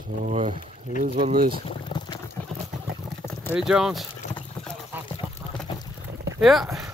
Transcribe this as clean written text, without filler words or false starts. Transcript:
So it is what it is. Hey Jones. Yeah.